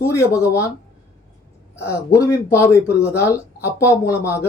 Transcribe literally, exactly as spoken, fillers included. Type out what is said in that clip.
சூரிய பகவான் அஹ், குருவின் பார்வை பெறுவதால் அப்பா மூலமாக.